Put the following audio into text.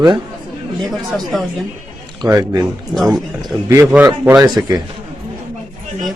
বিয়ে করে স্যার 10 দিন। কয়েকদিন। বিয়ে পড়াইছে কে? বিয়ে।